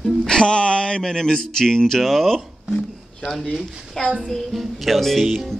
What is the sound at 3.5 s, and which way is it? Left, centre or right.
Speech, centre.